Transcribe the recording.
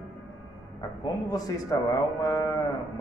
A como você instalar uma